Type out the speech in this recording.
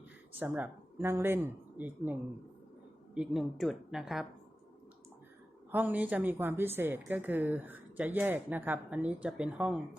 สำหรับนั่งเล่นอีกหนึ่งจุดนะครับ ห้องนี้จะมีความพิเศษก็คือจะแยกนะครับ อันนี้จะเป็นห้อง